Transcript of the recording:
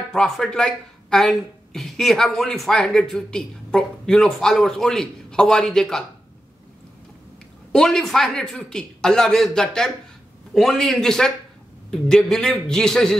Prophet like, and he have only 550, you know, followers only. Hawari they call. Only 550. Allah raised that time. Only in this earth, they believe Jesus is